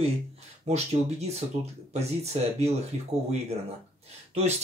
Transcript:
И можете убедиться, тут позиция белых легко выиграна. То есть